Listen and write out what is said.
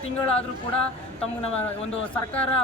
ತಿಂಗಳಾದರೂ ಕೂಡ ತಮ್ಗೆ ನಮ್ಮ ಒಂದು ಸರ್ಕಾರ.